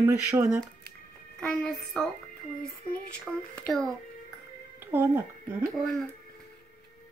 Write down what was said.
Мышонок. Носок твой слишком тонок. Тонок. Тонок.